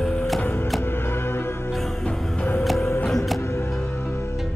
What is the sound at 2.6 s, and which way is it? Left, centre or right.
Music, centre.